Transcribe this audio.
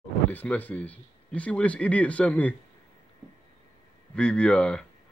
I got this message. You see what this idiot sent me? VBI.